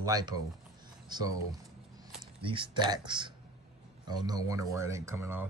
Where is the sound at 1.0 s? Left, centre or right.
Centre.